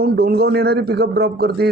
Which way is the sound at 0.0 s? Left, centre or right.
Right.